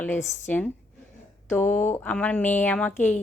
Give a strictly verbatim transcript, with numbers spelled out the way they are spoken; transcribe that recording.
এসছেন। তো আমার মেয়ে আমাকে এই।